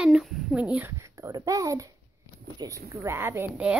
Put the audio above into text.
When you go to bed, you just grab in there.